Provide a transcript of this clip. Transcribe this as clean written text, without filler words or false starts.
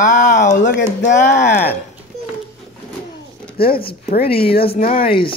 Wow, look at that. That's pretty. That's nice.